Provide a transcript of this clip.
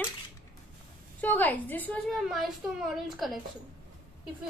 So guys, this was my Maisto models collection. If you